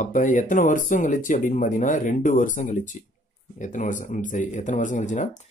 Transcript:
அப்போ எத்தனை வருஷம் கழிச்சு அப்படின்னு பார்த்தீங்கன்னா 2 வருஷம் கழிச்சு. எத்தனை வருஷம்? சரி, எத்தனை வருஷம் கழிச்சுன்னா